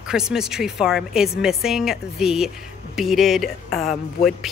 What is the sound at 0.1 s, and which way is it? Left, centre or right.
Speech, centre.